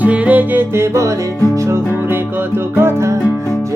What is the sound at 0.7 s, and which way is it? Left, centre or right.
Music, right.